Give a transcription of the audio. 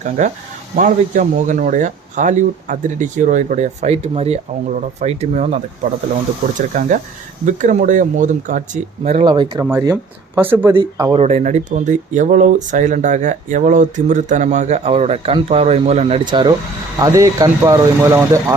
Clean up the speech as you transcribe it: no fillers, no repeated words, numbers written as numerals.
இருக்காங்க. மாளவிகா மோகனுடைய ஹாலிவுட் அதிரடி ஹீரோயினுடைய ஃபைட்டு மாதிரி அவங்களோட ஃபைட்டுமே வந்து அந்த படத்தில் வந்து கொடுத்துருக்காங்க. விக்ரமுடைய மோதும் காட்சி மிரள வைக்கிற மாதிரியும், பசுபதி அவருடைய நடிப்பு வந்து எவ்வளவு சைலண்டாக எவ்வளவு திமிருத்தனமாக அவரோட கண் பார்வை மூலம் நடித்தாரோ அதே கண் பார்வை மூலம் வந்து.